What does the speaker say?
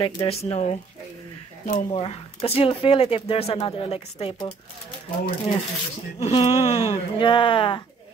Like there's no more. Because you'll feel it if there's another like staple. Oh, yeah. Yeah.